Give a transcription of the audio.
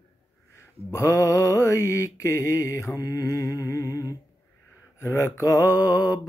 भाई के हम रकाब।